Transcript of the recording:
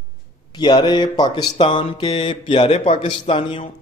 प्यारे पाकिस्तान के प्यारे पाकिस्तानियों।